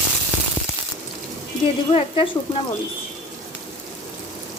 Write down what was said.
দিয়ে দিব একটা শুকনা মরিচ।